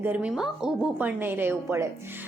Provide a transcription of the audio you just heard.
ગરમીમાં ઊભું પણ નહીં રહેવું પડે.